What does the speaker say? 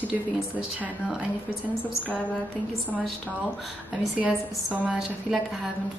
To do if you're new to this channel and if you're a returning subscriber, thank you so much, doll. I miss you guys so much. I feel like I haven't